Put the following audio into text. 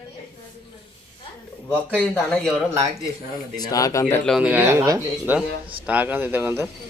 ఒక్క ఇంత అన్న ఎవరో లాక్ చేసినారు అన్న దీన్ని. స్టాక్ అంతా ఎట్లా ఉంది కానీ ఇదో, స్టాక్ అంతా ఇదే ఉంది.